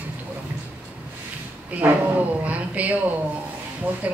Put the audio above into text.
Futuro. Peo, è un peo molto.